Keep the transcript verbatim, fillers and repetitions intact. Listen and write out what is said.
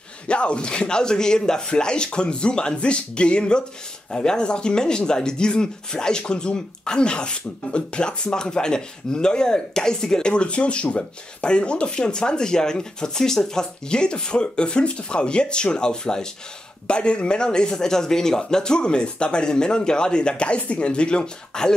Ja, und genauso wie eben der Fleischkonsum an sich gehen wird, werden es auch die Menschen sein, die diesen Fleischkonsum anhaften und Platz machen für eine neue geistige Evolutionsstufe. Bei den unter vierundzwanzig-Jährigen verzichtet fast jede fünfte Frau jetzt schon auf Fleisch. Bei den Männern ist das etwas weniger, naturgemäß, da bei den Männern gerade in der geistigen Entwicklung alle